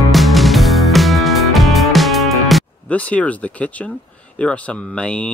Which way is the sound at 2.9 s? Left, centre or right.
Left.